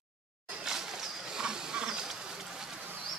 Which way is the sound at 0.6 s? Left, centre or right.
Centre.